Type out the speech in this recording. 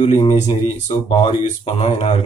Imaginary. So bar use பண்ணால் என்ன?